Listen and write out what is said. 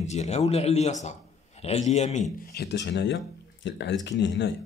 ديالها ولا على اليسار؟ على اليمين، حيتاش هنايا الاعداد كاينين هنايا.